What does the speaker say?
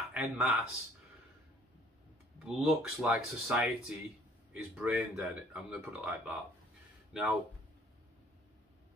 En masse looks like society is brain dead. I'm going to put it like that. Now,